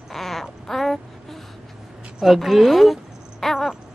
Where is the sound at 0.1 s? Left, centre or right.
Centre.